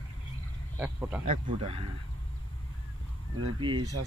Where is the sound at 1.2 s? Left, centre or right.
Centre.